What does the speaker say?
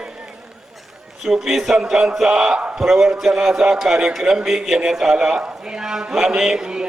सुफी संतांचा प्रवचनाचा कार्यक्रम बी घेण्यात आला आणि.